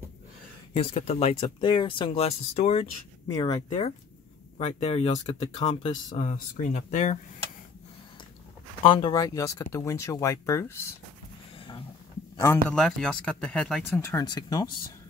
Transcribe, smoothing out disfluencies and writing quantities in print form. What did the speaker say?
You also got the lights up there, sunglasses storage, mirror right there. Right there, you also got the compass screen up there. On the right, you also got the windshield wipers. On the left, you also got the headlights and turn signals.